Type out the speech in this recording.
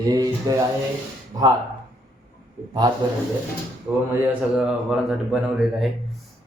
हे इथे आहे भात, भात बनवले तो म्हणजे सगळं पोरांसाठी बनवलेलं आहे.